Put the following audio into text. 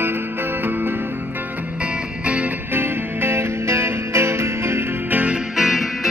(no speech)